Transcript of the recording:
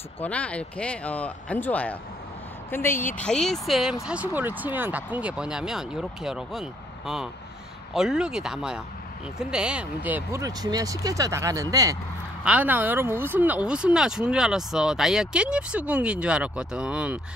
죽거나 이렇게 안 좋아요. 근데 이 다이에스엠 45를 치면 나쁜 게 뭐냐면 요렇게 여러분 얼룩이 남아요. 근데 이제 물을 주면 씻겨져 나가는데, 아, 나 여러분 웃음 나와 죽는 줄 알았어. 나 얘 깻잎 수군기인 줄 알았거든.